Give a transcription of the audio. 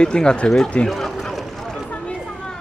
Waiting 같아, waiting.